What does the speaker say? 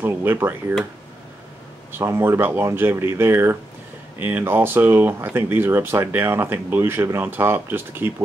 Little lip right here. So I'm worried about longevity there. And also, I think these are upside down. I think blue should have been on top just to keep